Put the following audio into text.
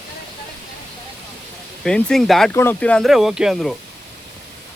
Fencing ದಾಟ್ಕೊಂಡು ಹೋಗ್ತೀರಾ ಅಂದರೆ okay ಅಂದರು.